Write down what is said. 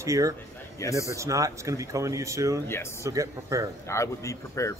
Here. Yes. And if it's not, it's going to be coming to you soon. Yes. So get prepared. I would be prepared.